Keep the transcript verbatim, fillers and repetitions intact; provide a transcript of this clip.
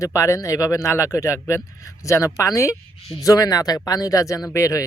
পারেন এইভাবে নালা করে রাখবেন, যেন পানি জমে না থাকে, পানিটা যেন বের হয়ে।